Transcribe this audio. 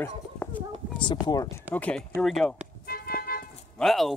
Support. Okay, here we go. Uh-oh.